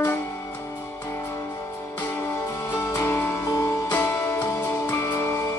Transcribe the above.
(no speech)